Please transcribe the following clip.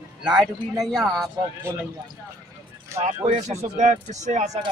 Light भी नहीं है, वो नहीं है। तो आपको ऐसी सुविधा किससे आशा?